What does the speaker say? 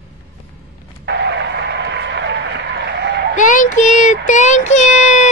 Thank you, thank you.